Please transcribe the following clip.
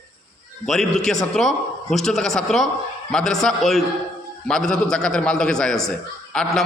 গরিব দুঃখিয়া ছাত্র, হোস্টেল থাকা ছাত্ৰ, মাদ্রাসা, ওই মাদ্রাসাতো জাকাতের মাল দকে যায় আছে। 8।